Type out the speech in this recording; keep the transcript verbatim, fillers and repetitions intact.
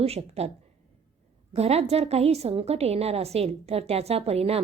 शकतात. घरात जर काही संकट येणार असेल तर त्याचा परिणाम.